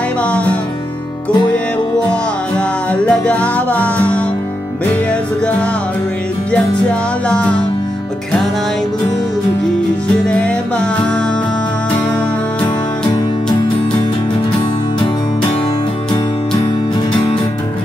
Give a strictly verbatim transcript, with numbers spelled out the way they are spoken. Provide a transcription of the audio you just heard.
င်းမှာ ကိုရဲ့ဘဝကလက်ကားပါ မင်းရဲ့စကားတွေပြန်ချလာ မခံနိုင်ဘူးဒီရင်ထဲမှာ။